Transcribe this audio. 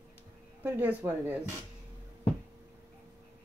But it is what it is.